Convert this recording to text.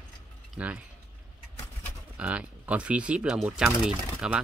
Đấy. Đấy. Còn phí ship là 100.000 các bác.